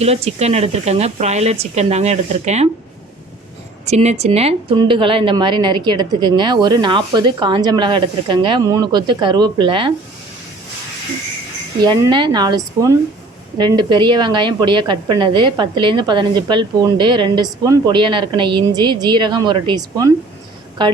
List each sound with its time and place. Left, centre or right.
0.0 s a woman's voice: right
3.8 s a woman's voice: right
11.8 s a woman's voice: centre